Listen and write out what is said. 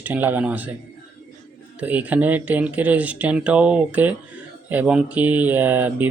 লাগানো আছে। তো এখানে 10K রেজিস্ট্যান্টটাও ওকে, এবং কি।